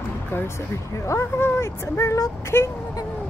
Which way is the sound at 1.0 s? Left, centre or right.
Left.